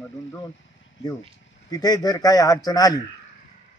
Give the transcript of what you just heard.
मधून देऊ. तिथे जर काही अडचण आली.